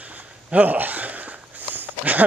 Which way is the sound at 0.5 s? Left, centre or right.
Right.